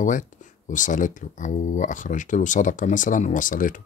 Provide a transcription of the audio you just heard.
وصلت له، أو أخرجت له صدقة مثلا ووصلته.